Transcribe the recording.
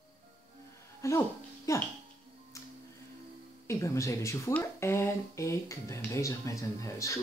Hallo, ja. Ik ben Marcela Chaufour en ik ben bezig met een